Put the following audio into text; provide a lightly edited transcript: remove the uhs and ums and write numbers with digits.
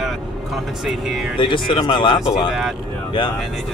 Compensate here. They just sit on my lap a lot. Yeah. And they